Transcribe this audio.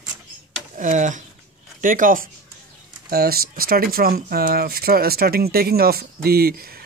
Take off, starting taking off the